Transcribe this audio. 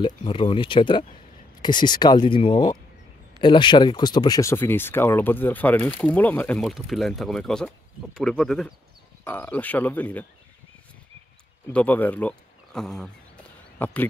Marroni, eccetera, che si scaldi di nuovo e lasciare che questo processo finisca. Ora lo potete fare nel cumulo, ma è molto più lenta come cosa, oppure potete lasciarlo avvenire dopo averlo applicato.